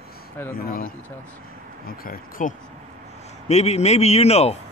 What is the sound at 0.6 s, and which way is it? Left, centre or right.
Speech, left.